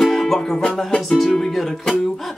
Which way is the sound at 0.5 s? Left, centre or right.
Left.